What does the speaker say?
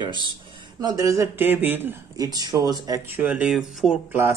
Now there is a table, it shows actually four classes.